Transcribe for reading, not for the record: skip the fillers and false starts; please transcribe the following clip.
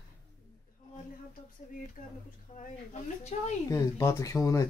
हमारे लिए हम तब से वेट कर, कुछ खाया ही नहीं। हमने चाय ही नहीं। बत खियोन।